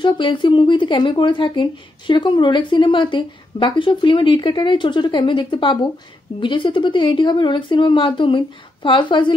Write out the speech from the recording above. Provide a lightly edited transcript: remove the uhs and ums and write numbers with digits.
সব এলসি মুভিতে ক্যামিও করে থাকেন, সেরকম রোলেক্স সিনেমাতে বাকি সব ফিল্মের লিড ক্যারেক্টারের ছোট ছোট ক্যামিও দেখতে পাবো। বিজয় সেতুপতি এটি হবে রোলেক্স সিনেমার মাধ্যমে। ফাহাদ ফাজিল।